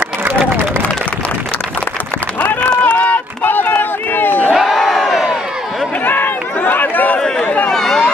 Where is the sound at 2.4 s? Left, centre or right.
Left.